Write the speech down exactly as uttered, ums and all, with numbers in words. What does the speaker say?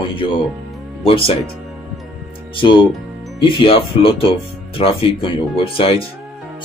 On your website. So if you have a lot of traffic on your website.